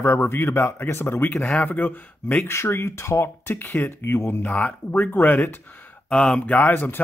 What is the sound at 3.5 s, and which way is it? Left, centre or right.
Speech, left.